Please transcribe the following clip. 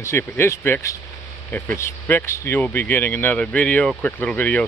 And see if it is fixed. If it's fixed, you'll be getting another video, quick little video.